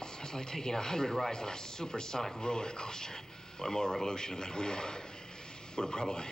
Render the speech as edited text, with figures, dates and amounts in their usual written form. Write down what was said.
It's like taking 100 rides on a supersonic roller coaster. One more revolution of that wheel would have probably.